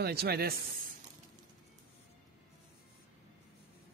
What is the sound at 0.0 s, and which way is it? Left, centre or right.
Speech, right.